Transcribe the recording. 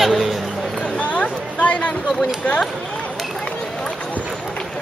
사인하는 거 보니까.